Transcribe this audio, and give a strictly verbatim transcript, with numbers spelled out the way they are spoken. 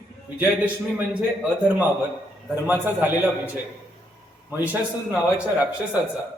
विजयादशमी म्हणजे अधर्मावर धर्माचा झालेला विजय. महिषासूर नावाच्या राक्षसाचा.